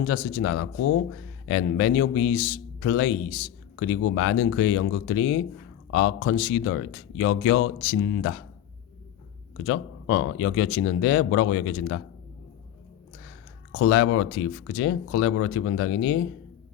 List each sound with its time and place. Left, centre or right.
0.1 s a man's voice: left
9.6 s a man's voice: left
13.7 s a man's voice: left